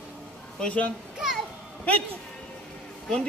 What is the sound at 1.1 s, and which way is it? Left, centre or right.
Speech, centre.